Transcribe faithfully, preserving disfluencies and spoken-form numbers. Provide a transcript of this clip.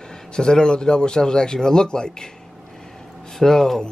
Since I don't know what the double recessive is actually gonna look like. So.